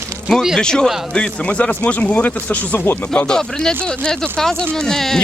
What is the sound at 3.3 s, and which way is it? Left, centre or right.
Speech, centre.